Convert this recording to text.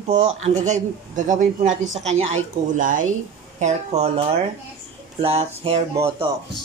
Po, ang gagawin po natin sa kanya ay kulay, hair color, plus hair botox.